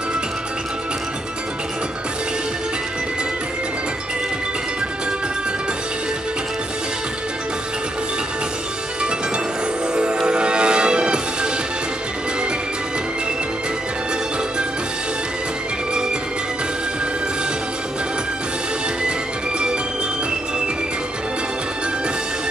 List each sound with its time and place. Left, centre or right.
9.9 s music: centre